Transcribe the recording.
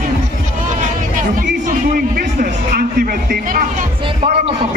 Yung Ease of Doing Business Anti-Red Tape Act para mapabilis.